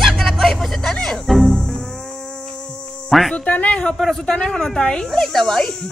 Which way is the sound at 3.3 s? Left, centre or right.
Left.